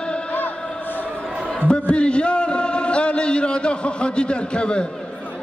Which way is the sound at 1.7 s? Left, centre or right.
Left.